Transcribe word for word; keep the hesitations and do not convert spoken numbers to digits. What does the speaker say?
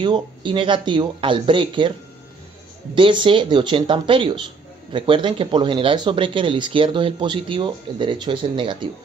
Y negativo al breaker D C de ochenta amperios. Recuerden que por lo general estos breakers, el izquierdo es el positivo, el derecho es el negativo.